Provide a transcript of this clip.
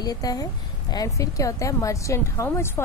लेता है। एंड फिर क्या होता है, merchant how much for.